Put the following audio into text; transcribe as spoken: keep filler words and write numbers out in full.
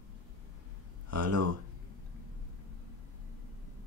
Hallo.